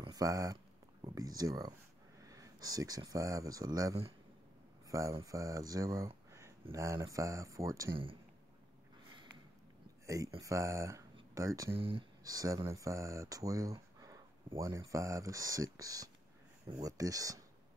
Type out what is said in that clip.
And 5 will be 0. 6 and 5 is 11. 5 and 5, 0. 9 and 5, 14. 8 and 5, 13. 7 and 5, 12. 1 and 5 is 6. And what this